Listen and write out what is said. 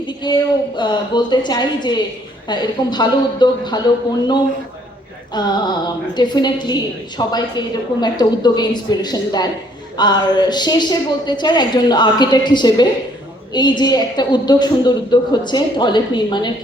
দিকেও বলতে চাই যে এরকম ভালো উদ্যোগ, ভালো পণ্য ডেফিনেটলি সবাইকে এরকম একটা উদ্যোগে ইন্সপিরেশন দেয়। আর শেষে বলতে চাই, একজন আর্কিটেক্ট হিসেবে এই যে একটা উদ্যোগ, সুন্দর উদ্যোগ হচ্ছে টয়লেট নির্মাণের।